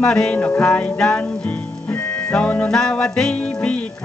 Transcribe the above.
まれの怪談師、その名はデイビー。